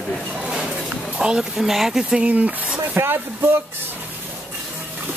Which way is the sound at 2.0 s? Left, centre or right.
Centre.